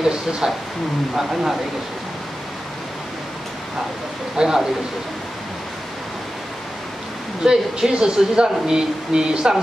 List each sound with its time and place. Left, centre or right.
0.0 s speech: centre
4.4 s speech: centre
7.4 s speech: centre